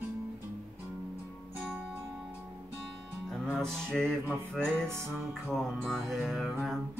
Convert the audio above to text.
And I shave my face and comb my hair and